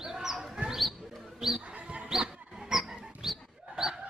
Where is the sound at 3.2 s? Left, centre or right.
Centre.